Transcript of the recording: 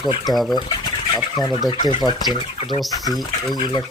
করতে হবে। আপনারা দেখতেই পাচ্ছেন রশ্মি এই।